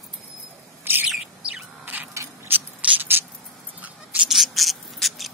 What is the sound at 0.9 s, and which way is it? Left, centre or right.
Bird, right.